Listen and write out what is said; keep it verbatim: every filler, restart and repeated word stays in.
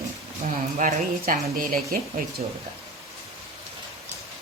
വറവ് ഈ ചമ്മന്തിയിലേക്ക് ഒഴിച്ചു കൊടുക്കാം.